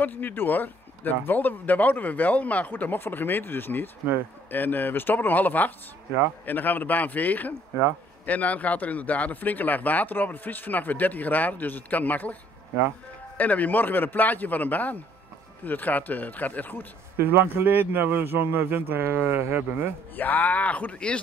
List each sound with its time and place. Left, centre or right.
0.0 s speech: left
13.4 s speech: centre
17.3 s speech: right
20.2 s speech: left